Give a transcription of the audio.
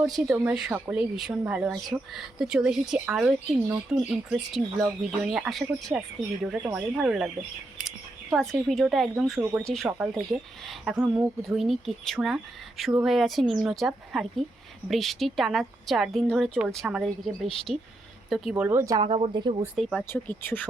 করছি তোমরা সকলেই ভীষণ ভালো আছো। তো চলে এসেছি আরও একটি নতুন interesting blog video নিয়ে। আশা করছি আজকের ভিডিওটা তোমাদের ভালো লাগবে। তো আজকের ভিডিওটা একদম শুরু করেছি সকাল থেকে, এখনও মুখ ধুইনি কিচ্ছু না, শুরু হয়ে গেছে নিম্নচাপ আর কি, বৃষ্টি টানা 4 দিন ধরে চলছে আমাদের এদিকে বৃষ্টি। তো কি বলবো, জামা কাপড় দেখে বুঝতেই পারছো কিচ্ছু।